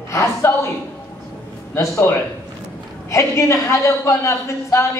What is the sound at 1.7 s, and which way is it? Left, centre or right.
Speech, left.